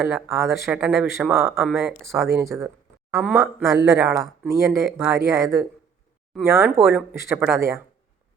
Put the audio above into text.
അല്ല, ആദർശേട്ടന്റെ വിഷമ അമ്മയെ സ്വാധീനിച്ചത്. അമ്മ നല്ലൊരാളാ. നീ എന്റെ ഭാര്യയായത് ഞാൻ പോലും ഇഷ്ടപ്പെടാതെയാ.